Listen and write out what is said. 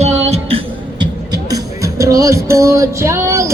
Розпочали.